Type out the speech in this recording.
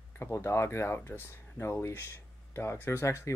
A couple of dogs out, just no leash dogs. There was actually